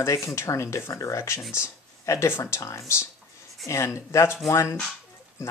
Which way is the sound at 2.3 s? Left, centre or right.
Left.